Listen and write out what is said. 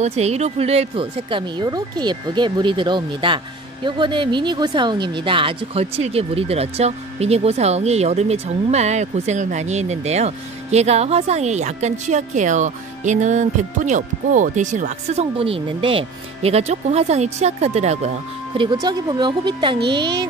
제1호 블루엘프 색감이 이렇게 예쁘게 물이 들어옵니다. 요거는 미니고사홍입니다. 아주 거칠게 물이 들었죠. 미니고사홍이 여름에 정말 고생을 많이 했는데요. 얘가 화상에 약간 취약해요. 얘는 백분이 없고 대신 왁스 성분이 있는데 얘가 조금 화상에 취약하더라고요. 그리고 저기 보면 호빗땅인.